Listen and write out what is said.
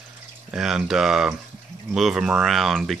and move them around.